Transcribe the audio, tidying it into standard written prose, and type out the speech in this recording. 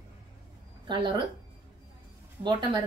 Colour. Bottom.